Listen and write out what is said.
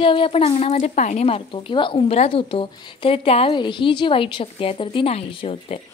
ज्यावेळी आपण अंगणामध्ये पाणी मारतो किंवा उंबरा धुतो तर त्यावेळी ही जी वाईट शक्ती आहे तर ती नाहीशी होते.